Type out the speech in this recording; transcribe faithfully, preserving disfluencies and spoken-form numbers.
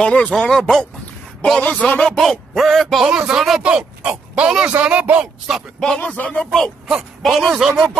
Ballers on a boat. Ballers on a boat. Where? Ballers on a boat. Oh, ballers on a boat. Stop it. Ballers on a boat. Huh. Ballers on a boat.